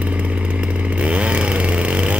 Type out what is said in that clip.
(no speech)